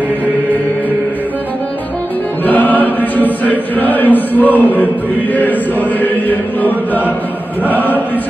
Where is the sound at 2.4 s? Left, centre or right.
Left.